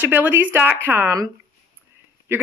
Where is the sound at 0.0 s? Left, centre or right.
Right.